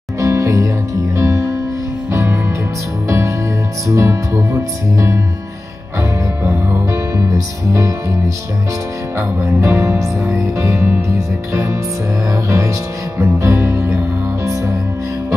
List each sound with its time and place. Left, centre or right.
0.2 s music: right
6.4 s music: right
9.4 s music: right